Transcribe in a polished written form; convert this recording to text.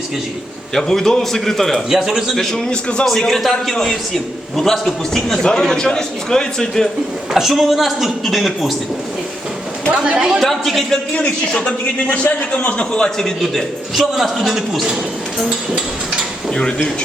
Скажіть. Я повідомив секретаря. Я зрозумів. Те, що мені сказали, я Секретар керує всім. Будь ласка, пустіть нас до керівника. Зараз начальник спускається, йде. А чому ви нас туди не пустите? Там тільки для білих чи що? Там тільки для начальника можна ховатися від людей. Що ви нас туди не пустите? Юрій, йди.